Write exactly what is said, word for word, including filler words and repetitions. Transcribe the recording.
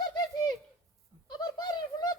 করতেছি। আমার বাড়ির।